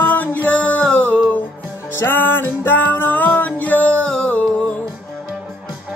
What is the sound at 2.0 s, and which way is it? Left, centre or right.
Music, left.